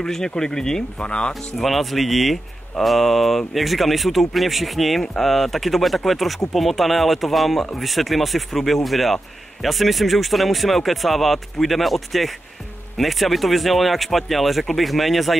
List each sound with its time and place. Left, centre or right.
0.0 s speech: centre
1.6 s speech: centre